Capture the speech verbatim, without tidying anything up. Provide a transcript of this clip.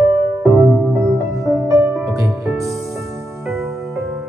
Ok.